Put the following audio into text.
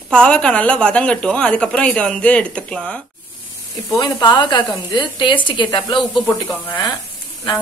பாவக்காய் நல்லா வதங்கட்டும், அதுக்கப்புறம் இதை வந்து எடுத்துக்கலாம். இப்போ இந்த பாவக்காய்க்கு வந்து டேஸ்ட்டுக்கு ஏத்தாப்புல உப்பு போட்டுக்கோங்க.